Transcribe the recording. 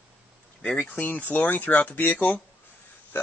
Very clean flooring throughout the vehicle. The